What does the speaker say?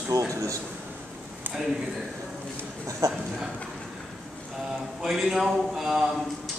School to this one? I didn't hear that. Well, you know,